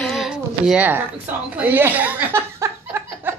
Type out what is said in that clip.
Yeah. Perfect song playing in the background.